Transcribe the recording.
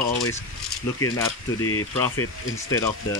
Always looking up to the profit instead of the